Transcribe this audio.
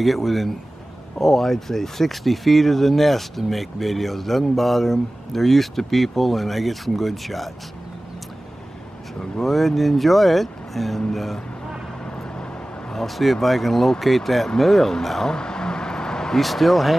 Get within, oh, I'd say 60 feet of the nest and make videos. Doesn't bother them. They're used to people, and I get some good shots. So go ahead and enjoy it, and I'll see if I can locate that male now. He's still hanging.